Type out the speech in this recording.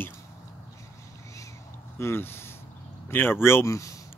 Yeah, real.